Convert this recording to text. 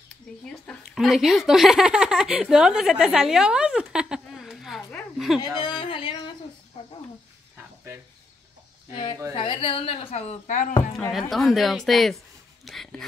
De Houston. De Houston. ¿De dónde se te salió vos? ¿De dónde salieron esos patojos? A ver. Saber de dónde los adoptaron. A ver, ¿dónde va ustedes?